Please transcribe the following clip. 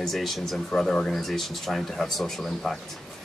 Organizations and for other organizations trying to have social impact.